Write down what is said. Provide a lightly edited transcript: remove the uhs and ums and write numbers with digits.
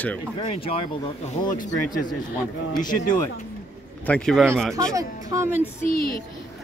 It's very enjoyable. The whole experience is wonderful. You should do it. Thank you very much. Come and see.